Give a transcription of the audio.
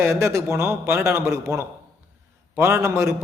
எந்த இடத்துக்கு போனோம்? 18ஆம் நம்பருக்கு போனோம். 18 நம்பர்.